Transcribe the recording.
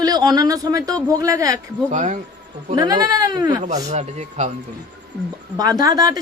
অন্যান্য সময় তো ভোগ লাগে, ভোগ। স্বয়ং। না, না, না, না, না, না, না। বাধা খাওয়ানি তুমি। বাধা।